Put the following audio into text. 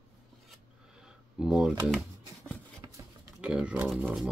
More than casual normal.